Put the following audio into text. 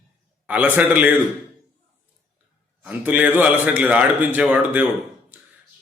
అలసట లేదు, అంతు లేదు, అలసట లేదు. ఆడిపించేవాడు దేవుడు.